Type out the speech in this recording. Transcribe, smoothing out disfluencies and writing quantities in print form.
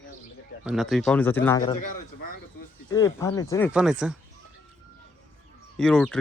आणि आता ही पाहुणे जातील नागरा. ए, पाण्याचं नाही, पाण्याचं. रोड.